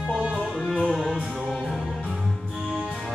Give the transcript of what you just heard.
の。